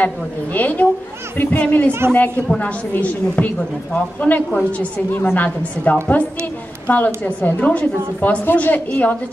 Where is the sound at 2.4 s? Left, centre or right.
Centre.